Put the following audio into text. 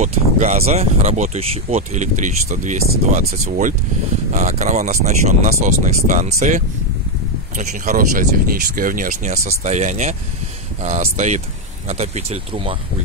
От газа, работающий от электричества 220 вольт. Караван оснащен насосной станцией. Очень хорошее техническое внешнее состояние. Стоит отопитель Трума.